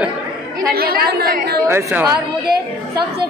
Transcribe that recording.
धन्यवाद सबको। और मुझे सबसे।